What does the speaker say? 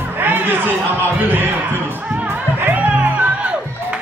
Let me just say, I really am finished.